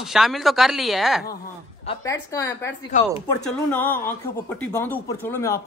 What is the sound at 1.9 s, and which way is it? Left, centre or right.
Speech, centre.